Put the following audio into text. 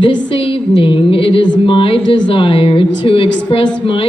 This evening, it is my desire to express my